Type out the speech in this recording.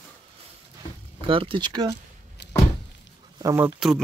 Картичка. Ама трудно.